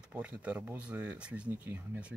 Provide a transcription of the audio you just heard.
Портит арбузы слизняки. У меня